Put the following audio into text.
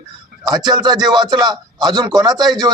अचलचा जीव वाचला, अजून कोणाचाही जीव.